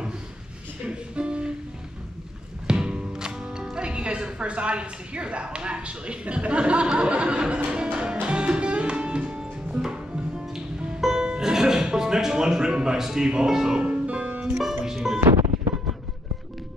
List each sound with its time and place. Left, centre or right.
0.8 s speech: right
2.6 s music: centre
3.7 s a woman's voice: right
7.0 s music: right; by 11.2 s centre
11.2 s speech: centre
13.9 s music: right
15.0 s music: centre